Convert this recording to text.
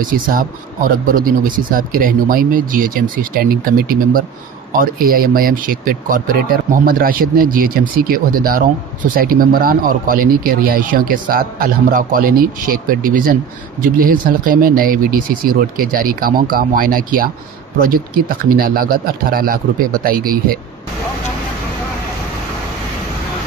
ओवैसी साहब और अकबरुद्दीन ओवैसी साहब की रहनुमाई में GHMC standing committee member और AIMIM Shaikpet corporator Mohammad Rashid ने GHMC के ओहदेदारों, सोसाइटी मेंबरान और कॉलोनी के रिहायशियों के साथ Alhamra colony, Shaikpet division, Jubilee Hills हल्के में नए VDCC road के जारी कामों का मुआयना किया। प्रोजेक्ट की तखमीना लागत 18 लाख रुपए बताई गई है।